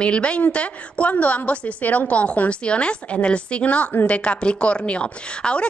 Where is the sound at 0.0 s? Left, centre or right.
Left.